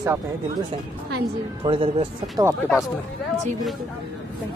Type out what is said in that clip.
आप हैं दिल्ली से? हाँ जी। थोड़ी देर बैठ सकता हूँ आपके पास में? जी बिल्कुल।